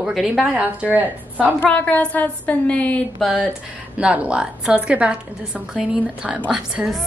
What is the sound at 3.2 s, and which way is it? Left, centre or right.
Speech, centre.